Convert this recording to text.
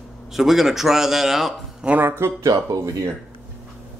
So we're going to try that out on our cooktop over here.